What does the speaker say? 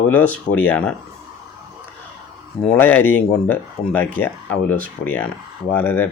അവലോസ് പൊടിയാണ്. മുളയരിയും കൊണ്ട് ഉണ്ടാക്കിയ അവലോസ് പൊടിയാണ്. വളരെ.